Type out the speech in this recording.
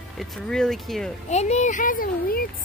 It's really cute. And it has a weird